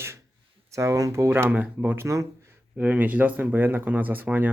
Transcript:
Całą półramę boczną, żeby mieć dostęp, bo jednak ona zasłania.